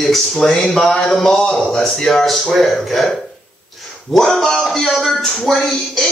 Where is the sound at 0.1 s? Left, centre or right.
Centre.